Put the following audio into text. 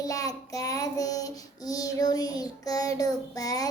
விளக்கது இருள் கெடுப்பது.